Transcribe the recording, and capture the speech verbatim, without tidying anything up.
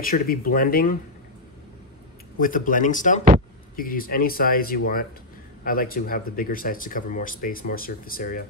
Make sure to be blending with the blending stump. You can use any size you want. I like to have the bigger size to cover more space, more surface area.